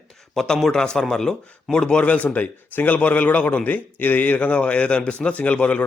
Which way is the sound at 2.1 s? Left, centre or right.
Left.